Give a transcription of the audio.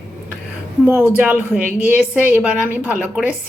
মৌজাল হয়ে গিয়েছে। এবার আমি ভালো করে